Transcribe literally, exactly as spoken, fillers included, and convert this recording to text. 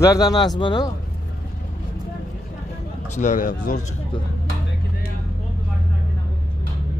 Sizlardan emas buni? Ichlari ham zo'r chiqibdi.